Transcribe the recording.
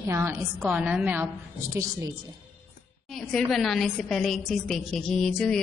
यहाँ इस कॉर्नर में आप स्टिच लीजिए। फिर बनाने से पहले एक चीज़ देखिए कि ये जो